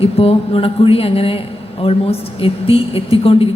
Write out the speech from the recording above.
ഇപ്പോൾ നുണക്കുഴി അങ്ങനെ ഓൾമോസ്റ്റ് എത്തിക്കൊണ്ടിരിക്കുന്നു.